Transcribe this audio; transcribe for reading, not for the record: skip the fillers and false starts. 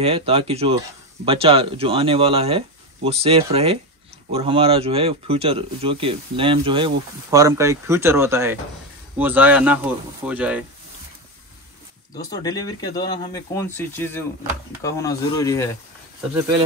है ताकि जो बच्चा जो आने वाला है वो सेफ रहे और हमारा जो है फ्यूचर, जो कि लैम्ब जो है वो फार्म का एक फ्यूचर होता है, वो ज़ाया ना हो जाए। दोस्तों, डिलीवरी के दौरान हमें कौन सी चीज़ें का होना ज़रूरी है? सबसे पहले।